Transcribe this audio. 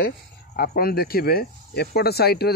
ଆପଣ ଦେଖିବେ ଏପଟ ସାଇଡ଼୍ରେ।